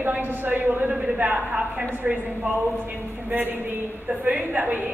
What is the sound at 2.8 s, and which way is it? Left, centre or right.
A woman's voice, right.